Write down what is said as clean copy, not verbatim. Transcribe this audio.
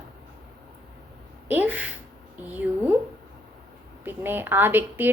If you, പിന്നെ ആ വ്യക്തിയുടെ.